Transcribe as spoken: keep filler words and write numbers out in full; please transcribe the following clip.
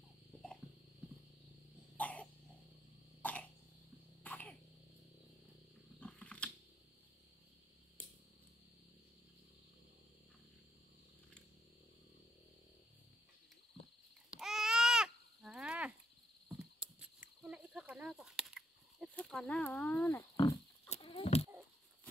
À, cái này ít còn nào ít còn nào này.